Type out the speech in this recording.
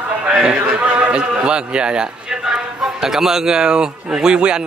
Vâng, dạ dạ. Cảm ơn quý anh.